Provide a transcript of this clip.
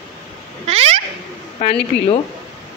पानी P low.